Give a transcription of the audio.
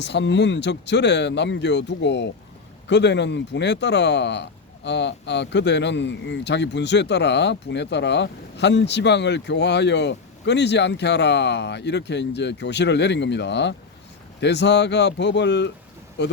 산문 즉 절에 남겨두고 그대는 분에 따라 그대는 자기 분수에 따라 분에 따라 한 지방을 교화하여 끊이지 않게 하라. 이렇게 이제 교시를 내린 겁니다. 대사가 법을